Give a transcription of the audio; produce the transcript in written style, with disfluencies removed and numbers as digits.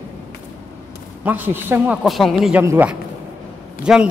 Masih semua kosong, ini jam 2. Jam